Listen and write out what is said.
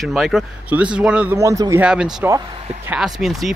Micra. So this is one of the ones that we have in stock, the Caspian Sea.